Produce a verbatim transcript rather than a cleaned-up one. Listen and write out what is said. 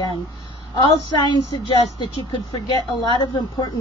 All signs suggest that you could forget a lot of important